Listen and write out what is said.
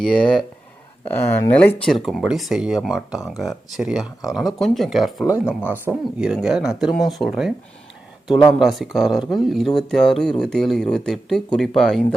நிலைச்சிருக்கும்படி செய்ய மாட்டாங்க. சரியா? அதனால் கொஞ்சம் கேர்ஃபுல்லாக இந்த மாதம் இருங்க. நான் திரும்பவும் சொல்கிறேன், துலாம் ராசிக்காரர்கள் 26, 27, 28 குறிப்பாக 5